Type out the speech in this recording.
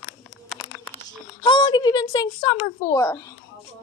How long have you been saying summer for?